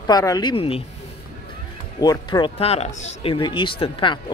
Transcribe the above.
Paralimni, or Protaras, in the eastern part